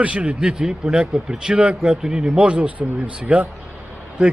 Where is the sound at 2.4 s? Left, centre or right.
Right.